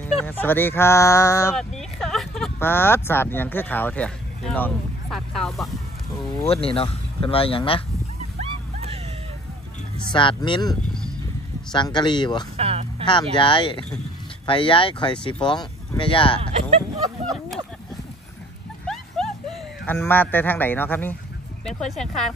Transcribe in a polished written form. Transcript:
สวัสดีครับ สวัสดีค่ะ ป๊าด สาดหยังคือขาวแท้พี่น้อง สาดขาวบ่ โอ้ นี่เนาะ เพิ่นว่าหยังนะ สาดมิ้น สังกะรีบ่ ค่ะ ห้ามย้าย ไผย้ายข่อยสิฟ้องแม่ย่า โอ้ อันมาแต่ทางใดเนาะครับนี่ เป็นคนเชียงคาน